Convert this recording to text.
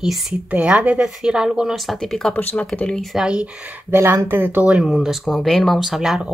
Y si te ha de decir algo, no es la típica persona que te lo dice ahí delante de todo el mundo. Es como, ven, vamos a hablar.